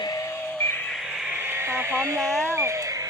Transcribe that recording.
ค่ะพร้อมแล้ว